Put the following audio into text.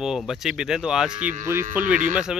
वो बच्चे पीते हैं। तो आज की पूरी फुल वीडियो में।